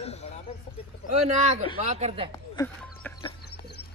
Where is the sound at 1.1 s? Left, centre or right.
Right.